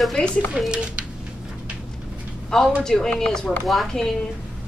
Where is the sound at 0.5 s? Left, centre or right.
Centre.